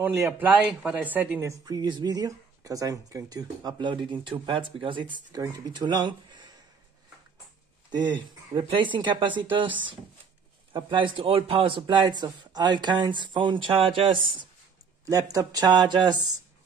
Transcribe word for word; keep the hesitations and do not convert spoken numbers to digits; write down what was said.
Only apply what I said in the previous video, because I'm going to upload it in two parts because it's going to be too long. The replacing capacitors applies to all power supplies of all kinds, phone chargers, laptop chargers.